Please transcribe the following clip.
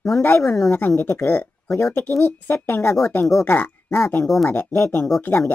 問題文の中に出てくる補助的に切片が 5.5 から 7.5 まで 0.5 刻みで。